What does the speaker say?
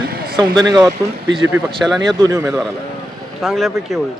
सौंदणे गावातून बीजेपी पक्षाला आणि या दोन्ही उमेदवाराला? चांगल्यापैकी होईल.